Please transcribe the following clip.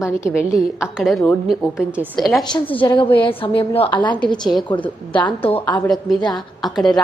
కుటుంబానికి వెళ్ళి అక్కడ రోడ్ని ఓపెన్ చేసి, ఎలక్షన్స్ జరగబోయే సమయంలో అలాంటివి చేయకూడదు. దాంతో ఆవిడ మీద అక్కడ.